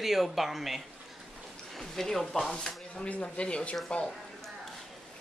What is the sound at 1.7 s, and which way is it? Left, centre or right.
Speech, centre.